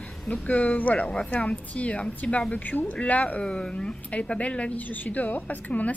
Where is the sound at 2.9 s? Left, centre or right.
Left.